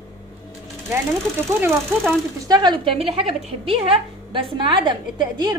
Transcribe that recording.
لأن ممكن تكوني مبسوطة وانت بتشتغلي وبتعملي حاجة بتحبيها، بس مع عدم التقدير.